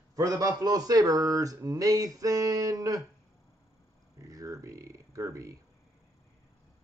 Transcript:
For the Buffalo Sabres, Nathan Gerbe.